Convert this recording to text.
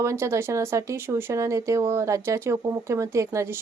बाबांच्या दर्शनासाठी शिवसेना नेते व राज्याचे उपमुख्यमंत्री एकनाथजी.